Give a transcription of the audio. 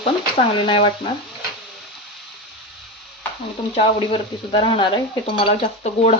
पण चांगले नाही वाटणार आणि तुमच्या आवडीवरती सुद्धा राहणार आहे की तुम्हाला जास्त गोड.